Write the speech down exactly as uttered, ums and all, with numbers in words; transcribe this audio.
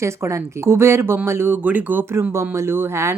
చేసుకోవడానికి. కుబేరు బొమ్మలు, గుడి గోపురం బొమ్మలు, హ్యాండ్.